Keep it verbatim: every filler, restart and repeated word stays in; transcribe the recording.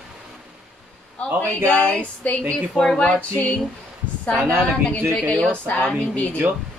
Okay guys, thank you for watching. Sana nag-enjoy kayo sa aming video.